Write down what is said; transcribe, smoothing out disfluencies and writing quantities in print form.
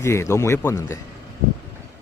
너무 예뻤는데.